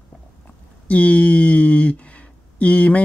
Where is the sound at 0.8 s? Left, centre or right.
Left.